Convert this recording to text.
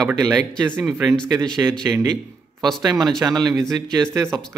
కాబట్టి లైక్ చేసి మీ ఫ్రెండ్స్కి అయితే షేర్ చేయండి. ఫస్ట్ టైం మన ఛానల్ని విజిట్ చేస్తే సబ్స్క్రైబ్.